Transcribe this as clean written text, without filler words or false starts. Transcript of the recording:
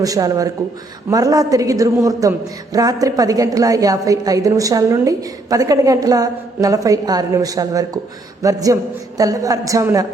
నిమిషాల వరకు. మరలా తిరిగి దుర్ముహూర్తం రాత్రి 10:55 నుండి 11:46 వరకు. వర్జ్యం తెల్లవారుజామున.